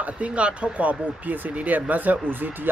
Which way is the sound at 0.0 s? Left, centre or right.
Right.